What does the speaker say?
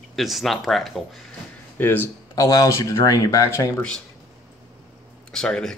It's not practical. Is allows you to drain your back chambers. Sorry, I got the